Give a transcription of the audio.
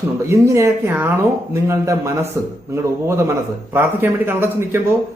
ഉണ്ടോ? ഇങ്ങനെയൊക്കെയാണോ നിങ്ങളുടെ മനസ്സ്, നിങ്ങളുടെ ഉപബോധ മനസ്സ്? പ്രാർത്ഥിക്കാൻ വേണ്ടി കണ്ണടച്ച് നിൽക്കുമ്പോൾ